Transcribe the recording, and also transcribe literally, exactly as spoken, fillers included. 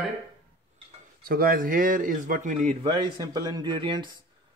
So guys, here is what we need. Very simple ingredients.